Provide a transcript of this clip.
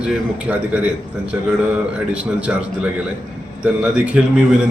जे मुख्य अधिकारी आहेत त्यांच्याकडं ॲडिशनल चार्ज दिला गेला आहे. त्यांना देखील मी विनंती.